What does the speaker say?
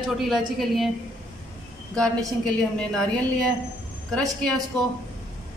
छोटी इलायची के लिए गार्निशिंग के लिए हमने नारियल लिया है, क्रश किया उसको।